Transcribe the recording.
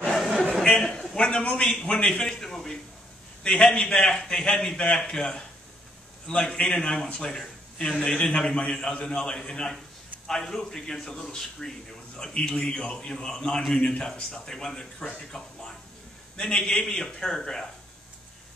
And when they finished the movie, they had me back like 8 or 9 months later, and they didn't have any money. I was in LA, and I looped against a little screen. It was illegal, you know, non-union type of stuff. They wanted to correct a couple lines. Then they gave me a paragraph.